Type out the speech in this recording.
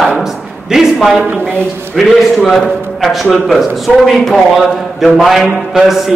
This mind image relates to an actual person. So we call the mind perceived.